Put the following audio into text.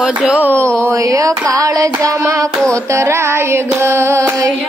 જોય કાળજામાં કોતરાય ગઈ.